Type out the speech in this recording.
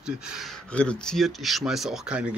reduziert. Ich schmeiße auch keine